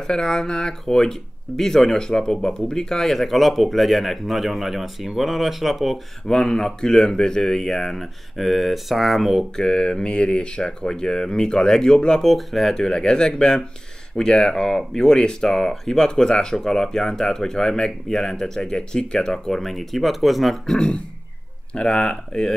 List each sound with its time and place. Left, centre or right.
0.0 s speech: centre
3.0 s speech: centre
6.2 s speech: centre
9.6 s speech: centre
12.3 s speech: centre
12.7 s speech: centre
15.4 s speech: centre
20.6 s speech: centre
21.7 s speech: left
22.1 s speech: centre